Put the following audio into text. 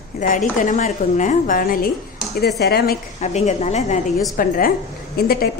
இது அடிக்கனமாக இருக்குங்க வாணலி. இது செராமிக் அப்படிங்கிறதுனால நான் இதை யூஸ் பண்ணுறேன். இந்த டைப்.